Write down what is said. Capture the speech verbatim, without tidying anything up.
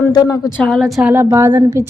నాకు చాలా చాలా బాధ అనిపించింది.